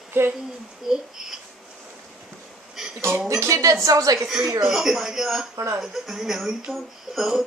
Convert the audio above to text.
Okay. The kid that sounds like a 3-year-old. Oh my god. Hold on. I know, he sounds so